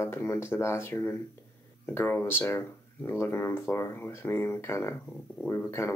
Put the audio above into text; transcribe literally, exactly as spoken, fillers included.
Up and went to the bathroom, and the girl was there on the living room floor with me, and we kind of we were kind of.